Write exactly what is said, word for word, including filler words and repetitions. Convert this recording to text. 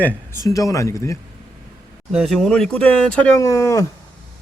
순정은 아니거든요. 네, 지금 오늘 입고된 차량은